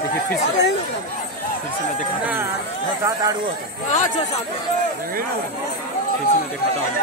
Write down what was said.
देखिए फिर से मैं दिखाता हूँ। 6 7 8 फिर से मैं दिखाता हूँ।